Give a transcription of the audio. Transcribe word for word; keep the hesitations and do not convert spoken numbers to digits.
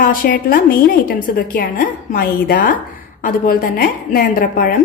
ആവശ്യമായിട്ടുള്ള main items ഇതൊക്കെയാണ്: മൈദ, അതുപോലെ തന്നെ നേന്ത്രപ്പഴം.